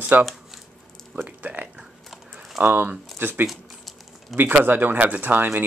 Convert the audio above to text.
Stuff. Look at that. Just because I don't have the time.